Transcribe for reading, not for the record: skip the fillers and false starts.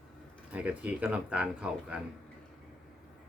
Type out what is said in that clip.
ให้กะทิกับน้ำตาลเข้ากัน